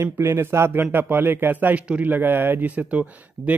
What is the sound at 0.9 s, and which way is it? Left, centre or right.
Speech, right.